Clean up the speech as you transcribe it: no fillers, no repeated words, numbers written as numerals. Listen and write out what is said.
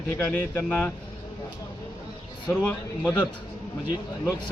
ठिकाणी त्यांना सर्व मदत म्हणजे लोक.